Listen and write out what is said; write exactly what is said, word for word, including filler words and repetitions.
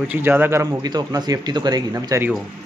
कोई चीज़ ज़्यादा गर्म होगी तो अपना सेफ्टी तो करेगी ना बेचारी वो।